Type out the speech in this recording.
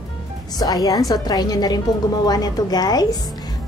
So ayan, so try nyo na rin pong gumawa nito, guys.